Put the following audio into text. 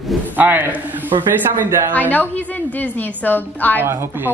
All right, we're FaceTiming Dallin. I know he's in Disney, so I hope